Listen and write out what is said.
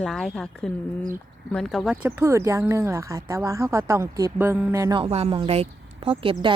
หลายค่ะ ขึ้นเหมือนกับวัชพืชอย่างหนึ่งแหละค่ะ แต่ว่าเราก็ต้องเก็บเบิ่งแน่เนาะว่าหม้องใดพอเก็บได้